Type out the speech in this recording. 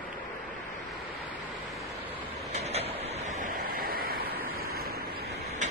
(no speech)